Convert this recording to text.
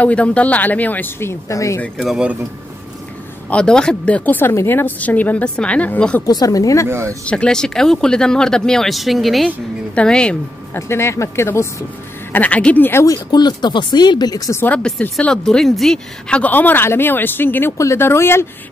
قوي، ده مضلع على 120. تمام. زي كده برضو. ده واخد كسر من هنا، بس عشان يبان بس معانا. واخد كسر من هنا. 120. شكلها شيك قوي. كل ده النهارده ب 120 جنيه. 120 جنيه. تمام. هات لنا يا أحمد كده. بصوا أنا عاجبني قوي كل التفاصيل بالاكسسوارات بالسلسلة الدورين دي، حاجة قمر على 120 جنيه، وكل ده رويال.